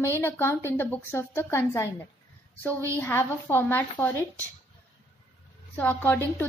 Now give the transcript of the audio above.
Main account in the books of the consignor. So we have a format for it. So according to